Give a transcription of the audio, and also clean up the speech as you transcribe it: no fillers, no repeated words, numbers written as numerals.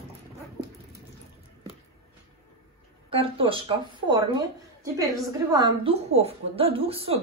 Картошка в форме. Теперь разогреваем духовку до 200